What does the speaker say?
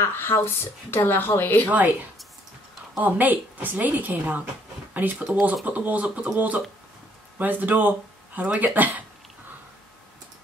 House de la Holly. Right. Oh, mate, this lady came down. I need to put the walls up, put the walls up, put the walls up. Where's the door? How do I get there?